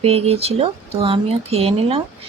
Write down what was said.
পেয়ে গিয়েছিল, তো আমিও খেয়ে নিলাম।